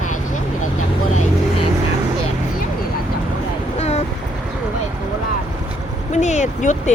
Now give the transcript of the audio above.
อิหยังนี่ล่ะจำบ่ได้ 538 อิหยังนี่ล่ะจำบ่ได้ เออ ซื้อไว้ตัวละ มื้อนี้หยุดติ